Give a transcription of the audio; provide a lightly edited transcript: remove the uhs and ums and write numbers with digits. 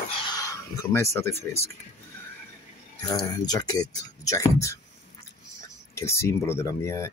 Con me state freschi. Il jacket, che è il simbolo della mia.